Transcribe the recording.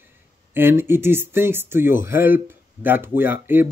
And it is thanks to your help that we are able.